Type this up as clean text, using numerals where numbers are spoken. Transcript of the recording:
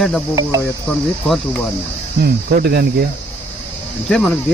డబ్బు ఎత్తుకొని పోయి కోర్టుకు పోన్నాను. కోర్టు దానికి? అంటే మనకు.